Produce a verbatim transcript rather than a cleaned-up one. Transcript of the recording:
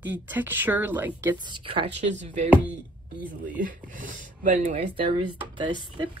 The texture like gets scratches very easily. But anyways, there is this lip.